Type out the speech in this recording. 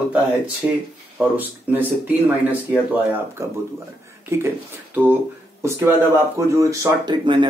होता है 6 और उसमें से 3 माइनस किया तो आया आपका बुधवार। ठीक है, तो उसके बाद अब आपको जो एक शॉर्ट ट्रिक मैंने